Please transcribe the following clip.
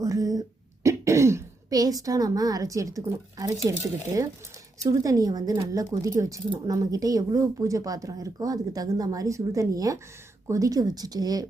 ஒரு பேஸ்ட்டாக நம்ம அரைச்சி எடுத்துக்கணும். அரைச்சி எடுத்துக்கிட்டு சுடு தண்ணியை வந்து நல்லா கொதிக்க வச்சுக்கணும். நம்மக்கிட்ட எவ்வளோ பூஜை பாத்திரம் இருக்கோ அதுக்கு தகுந்த மாதிரி சுடு தண்ணியை கொதிக்க வச்சுட்டு.